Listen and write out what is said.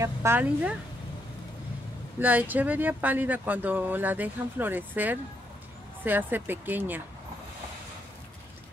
Pálida. La echeveria pálida, cuando la dejan florecer, se hace pequeña.